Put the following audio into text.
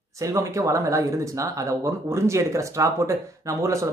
செல்வமிக்க வளம் ஏதாவது இருந்துச்சுன்னா அதை உறிஞ்சி எடுக்கிற ஸ்ட்ரா போட்டு நம்ம ஊர்ல சொல்ல.